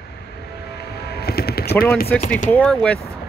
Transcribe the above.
2164 with